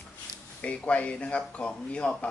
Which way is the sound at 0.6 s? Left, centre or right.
Left.